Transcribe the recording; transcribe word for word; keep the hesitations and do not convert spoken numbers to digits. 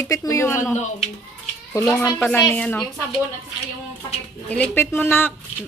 Iligpit mo yung ano. Kulungan pala ni ano. Yung sabon at saka yung takip na. Iligpit mo na.